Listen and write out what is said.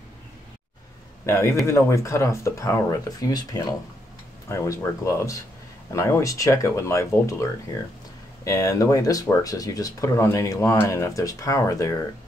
Now, even though we've cut off the power at the fuse panel, I always wear gloves, and I always check it with my VoltAlert here. And the way this works is you just put it on any line, and if there's power there,